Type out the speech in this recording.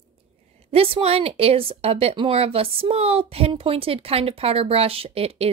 This one is a bit more of a small pinpointed kind of powder brush.